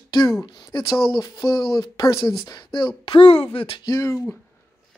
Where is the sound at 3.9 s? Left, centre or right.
Left.